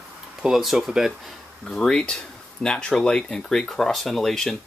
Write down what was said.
Pull out sofa bed, great natural light and great cross ventilation.